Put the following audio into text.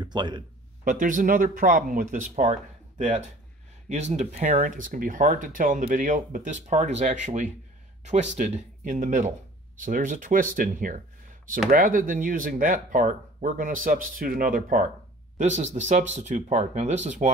Plated. But there's another problem with this part that isn't apparent. It's going to be hard to tell in the video, but this part is actually twisted in the middle. So there's a twist in here. So rather than using that part, we're going to substitute another part. This is the substitute part. Now this is one.